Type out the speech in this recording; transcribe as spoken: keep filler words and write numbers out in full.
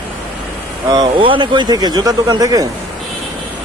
ও আনে কই থেকে? জুতার দোকান থেকে?